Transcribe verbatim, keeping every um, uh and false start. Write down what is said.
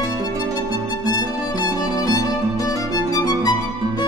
(no speech)